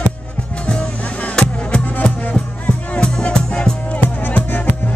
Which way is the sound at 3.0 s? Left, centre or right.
Left.